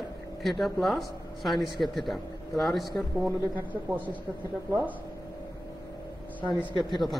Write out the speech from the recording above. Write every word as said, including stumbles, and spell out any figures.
theta plus sine square theta। তাহলে আর square common নিলে থাকছে cos square theta plus sine square theta।